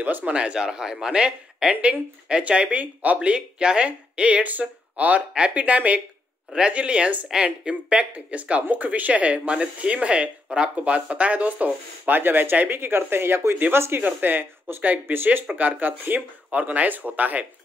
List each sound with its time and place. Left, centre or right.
0.0 s speech: right
0.3 s speech: right
5.3 s speech: right
14.0 s speech: right